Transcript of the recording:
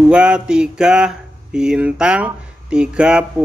23 bintang 30.